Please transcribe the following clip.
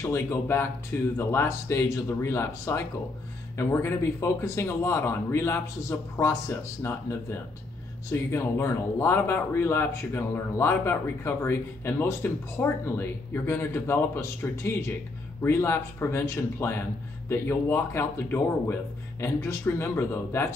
Actually go back to the last stage of the relapse cycle, and we're going to be focusing a lot on relapse as a process, not an event. So you're going to learn a lot about relapse, you're going to learn a lot about recovery, and most importantly, you're going to develop a strategic relapse prevention plan that you'll walk out the door with. And just remember though, that's